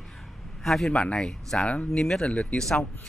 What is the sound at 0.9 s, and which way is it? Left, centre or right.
Speech, left.